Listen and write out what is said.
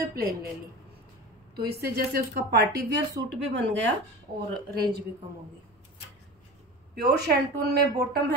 Plane ले ली, तो इससे जैसे उसका party wear suit भी बन गया और रेंज भी कम हो गई। प्योर शैंटून में बॉटम है।